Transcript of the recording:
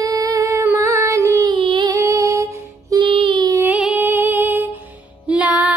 मालिए लिए।